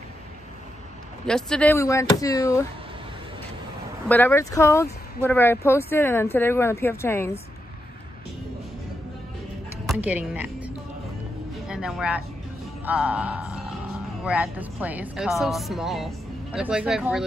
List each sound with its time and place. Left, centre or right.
1.2 s speech: centre
4.1 s speech: centre
9.8 s speech: centre
11.6 s a sound: centre
12.8 s speech: centre